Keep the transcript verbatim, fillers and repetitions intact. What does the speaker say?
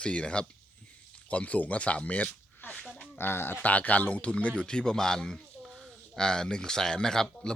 สี่นะครับ ความสูงก็ สาม เมตร อ่าอัตราการลงทุนก็อยู่ที่ประมาณ อ่าหนึ่งแสนนะครับ